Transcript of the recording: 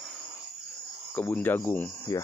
Kebun jagung ya.